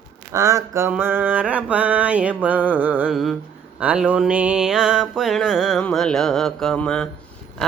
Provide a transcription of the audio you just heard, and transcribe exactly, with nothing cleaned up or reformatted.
આક મારા ભાઈ બંધ, હાલો ને આપણા મલકમાં.